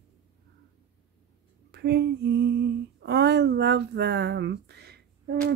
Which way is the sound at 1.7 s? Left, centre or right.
Right.